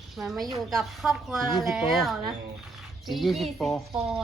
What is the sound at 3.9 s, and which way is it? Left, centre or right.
Speech, centre.